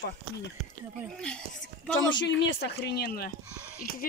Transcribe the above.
Там еще и место охрененное. И